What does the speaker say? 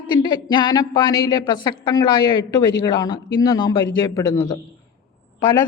ജ്ഞാനപ്പാനയിലെ പ്രസക്തങ്ങളായ 8 വരികളാണ് ഇന്ന് നാം പരിചയപ്പെടുന്നത്. പല.